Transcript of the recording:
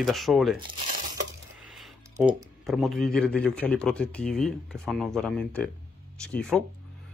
Da sole o per modo di dire degli occhiali protettivi che fanno veramente schifo.